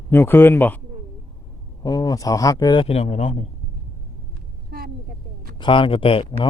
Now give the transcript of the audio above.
ຢູ່ຄືນບໍ່? ໂດຍ. โอ้ เสาหักเลยเด้อพี่น้องเอ้ยเนาะนี่ คานก็แตก คานก็แตกเนาะ